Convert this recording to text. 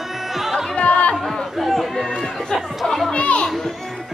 여기다.